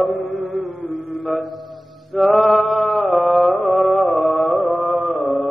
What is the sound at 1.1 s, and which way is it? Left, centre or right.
Mantra, left.